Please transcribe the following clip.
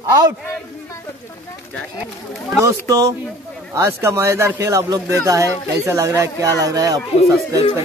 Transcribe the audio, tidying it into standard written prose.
Out. दोस्तों आज का मजेदार खेल आप लोग देखा है, कैसा लग रहा है, क्या लग रहा है, आपको सब्सक्राइब।